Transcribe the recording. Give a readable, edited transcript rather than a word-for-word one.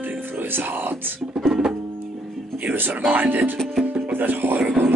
Through his heart. He was reminded of that horrible